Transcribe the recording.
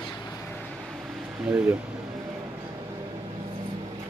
ये देखो।